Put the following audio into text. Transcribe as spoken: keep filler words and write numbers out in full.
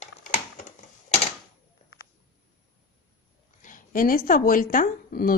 En esta vuelta nos